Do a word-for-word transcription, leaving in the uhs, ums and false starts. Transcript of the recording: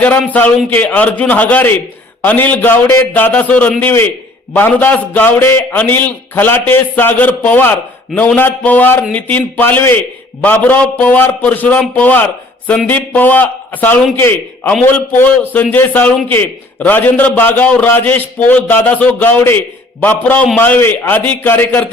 राजाराम साळुंके, अर्जुन हगारे, अनिल गावडे, दादासो रणदिवे, भानुदास गावडे, अनिल खलाटे, सागर पवार, नवनाथ पवार, नितीन पालवे, बाबुराव पवार, परशुराम पवार, संदीप पवार साळुंके, अमोल पोळ, संजय साळुंके, राजेंद्र बागाव, राजेश पोळ, दादासो गावडे, बापूराव माळवे आदी कार्यकर्ते.